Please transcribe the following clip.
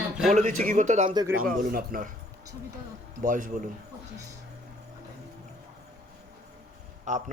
বলে দিচ্ছি কি করতে। দামতে কৃপা বলুন, আপনার বয়স বলুন। আপনার।